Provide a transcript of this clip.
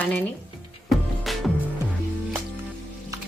पाण्याने.